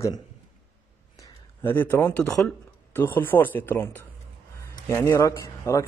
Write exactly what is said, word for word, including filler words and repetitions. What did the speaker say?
هذه trente تدخل تدخل forcé trente، يعني راك راك.